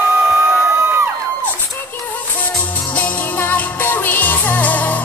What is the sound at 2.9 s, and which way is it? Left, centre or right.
Music, left.